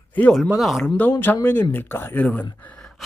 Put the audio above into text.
이게 얼마나 아름다운 장면입니까, 여러분.